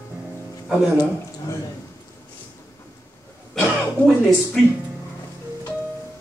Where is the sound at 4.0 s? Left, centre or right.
Centre.